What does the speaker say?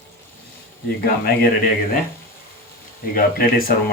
ಈಗ ಮ್ಯಾಗಿ ರೆಡಿಯಾಗಿದೆ. ಈಗ ಪ್ಲೇಟಿಗೆ ಸರ್ವ್.